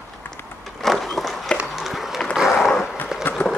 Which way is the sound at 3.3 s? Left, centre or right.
Left.